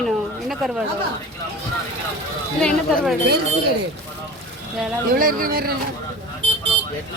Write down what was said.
என்ன கருவாடு? இல்லை, என்ன கருவாடு? எவ்வளோ இருக்கிற மாதிரி?